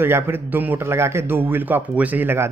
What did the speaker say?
या फिर दो मोटर लगा के दो व्हील को आप वैसे ही लगा।